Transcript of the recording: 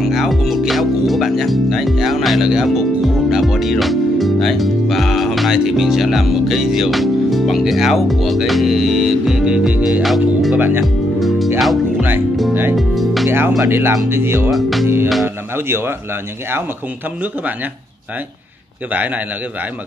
Áo của một cái áo cũ các bạn nhé. Đấy, cái áo này là cái áo bộ cũ đã bỏ đi rồi. Đấy, và hôm nay thì mình sẽ làm một cái diều bằng cái áo của cái áo cũ các bạn nhé. Cái áo cũ này, đấy, cái áo mà để làm cái diều á thì làm áo diều á là những cái áo mà không thấm nước các bạn nhé. Đấy, cái vải này là cái vải mà.